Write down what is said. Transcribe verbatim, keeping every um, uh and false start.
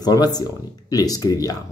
Informazioni le scriviamo.